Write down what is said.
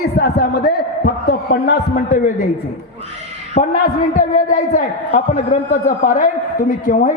तासामध्ये फक्त 50 मिनिटं वेळ द्यायची, 50 मिनिटं वेळ द्यायचा आहे. आपण ग्रंथाचं पारायण तुम्ही केव्हाही.